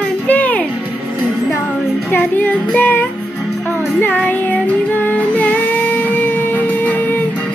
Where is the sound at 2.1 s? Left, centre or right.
Centre.